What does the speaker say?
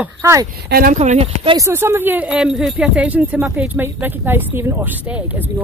Hi, and I'm coming in here. Right, so some of you who pay attention to my page might recognise Stephen, or Steg as we know.